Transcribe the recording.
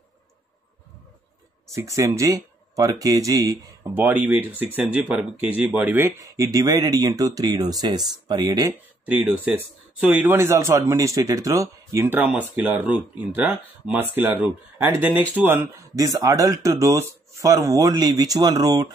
6 mg per kg body weight, 6 mg per kg body weight. It divided into 3 doses per day, 3 doses. So it one is also administered through intramuscular route, intramuscular route. And the next one, this adult dose for only which one route?